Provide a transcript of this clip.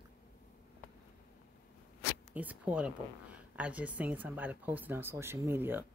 It's portable. I just seen somebody posted on social media.